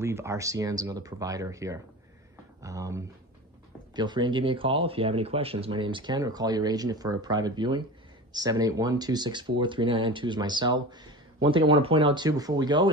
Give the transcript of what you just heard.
Believe RCN's another provider here. Feel free and give me a call if you have any questions. My name's Ken, or call your agent for a private viewing. 781-264-3992 is my cell. One thing I want to point out too before we go